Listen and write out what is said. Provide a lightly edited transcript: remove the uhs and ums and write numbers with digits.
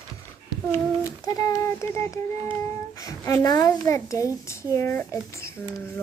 Oh, ta-da, ta-da, ta-da. Another date here, it's.